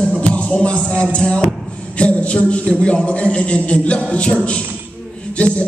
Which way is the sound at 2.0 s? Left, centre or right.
Left.